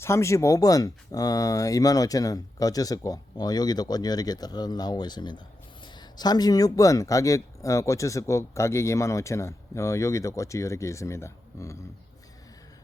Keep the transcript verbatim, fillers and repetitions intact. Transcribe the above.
삼십오 번 어, 이만 오천 원 고추스꽃, 어, 여기도 꽃이 이렇게 따라 나오고 있습니다. 삼십육 번 가격 어, 고추스꽃 가격 이만 오천 원, 어, 여기도 꽃이 이렇게 있습니다. 음.